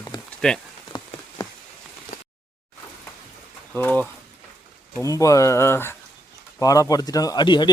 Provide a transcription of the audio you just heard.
விட்டுட்டேன். ஸோ ரொம்ப பாடாப்படுத்திட்டாங்க. அடி அடி.